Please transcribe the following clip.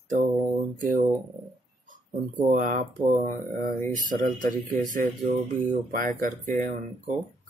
तो उनको आप इस सरल तरीके से जो भी उपाय करके उनको।